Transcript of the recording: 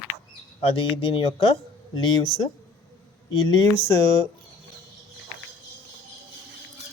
అది దీని యొక్క లీవ్స్. ఈ లీవ్స్.